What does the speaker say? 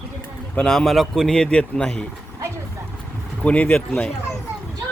पण आम्हाला कोणीही देत नाही, कोणी देत नाही.